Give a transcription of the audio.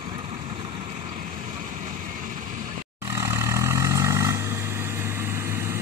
(no speech)